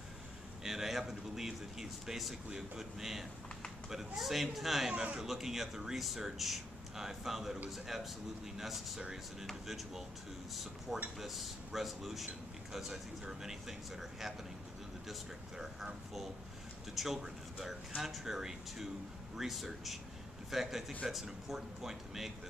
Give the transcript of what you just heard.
And I happen to believe that he's basically a good man. But at the same time, after looking at the research, I found that it was absolutely necessary as an individual to support this resolution because I think there are many things that are happening within the district that are harmful to children and that are contrary to research. In fact, I think that's an important point to make, that